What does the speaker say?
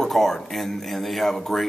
Work hard, and they have a great